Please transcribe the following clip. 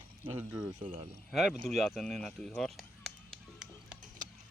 দূরে চলে গেল। হ্যাঁ, দূর যাচ্ছে না, তুই ধর।